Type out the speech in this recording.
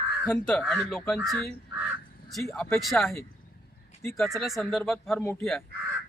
खंत आणि लोकांची जी अपेक्षा आहे ती कचऱ्यासंदर्भात फार मोठी आहे.